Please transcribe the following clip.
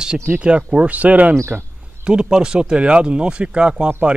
Este aqui que é a cor cerâmica. Tudo para o seu telhado não ficar com a aparência.